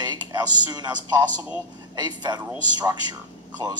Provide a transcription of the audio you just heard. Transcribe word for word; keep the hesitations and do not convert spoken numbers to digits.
As soon as possible a federal structure. Close.